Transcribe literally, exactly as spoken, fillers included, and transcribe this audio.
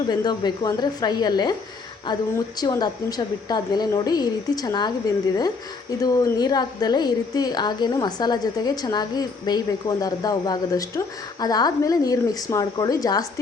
ಬೆಂದೋಗಬೇಕು, ಅಂದರೆ ಫ್ರೈಯಲ್ಲೇ. ಅದು ಮುಚ್ಚಿ ಒಂದು ಹತ್ತು ನಿಮಿಷ ಬಿಟ್ಟಾದಮೇಲೆ ನೋಡಿ ಈ ರೀತಿ ಚೆನ್ನಾಗಿ ಬೆಂದಿದೆ. ಇದು ನೀರು ಹಾಕ್ದಲೇ ಈ ರೀತಿ ಹಾಗೇನೆ ಮಸಾಲ ಜೊತೆಗೆ ಚೆನ್ನಾಗಿ ಬೇಯಬೇಕು ಒಂದು ಅರ್ಧ ಭಾಗದಷ್ಟು. ಅದಾದಮೇಲೆ ನೀರು ಮಿಕ್ಸ್ ಮಾಡ್ಕೊಳ್ಳಿ. ಜಾಸ್ತಿ.